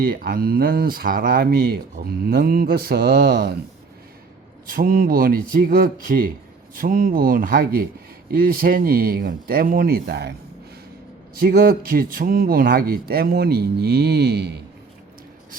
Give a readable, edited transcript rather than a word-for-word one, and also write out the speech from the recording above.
않는 사람이 없는 것은 충분히 지극히 충분하기 일생이 때문이다. 지극히 충분하기 때문이니.